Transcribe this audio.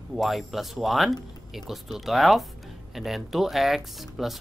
Y plus 1 equals to 12, and then 2x plus